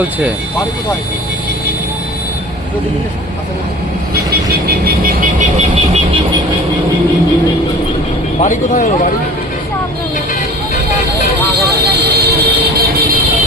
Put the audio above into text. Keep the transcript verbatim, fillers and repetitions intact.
চলছে। বাড়ি কোথায়? বাড়ি কোথায় হলো বাড়ি?